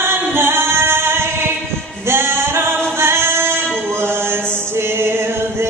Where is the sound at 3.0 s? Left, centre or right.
Right.